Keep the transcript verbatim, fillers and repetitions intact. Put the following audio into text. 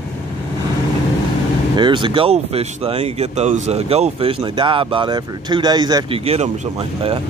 Here's the goldfish thing. You get those uh, goldfish and they die about after two days after you get them or something like that.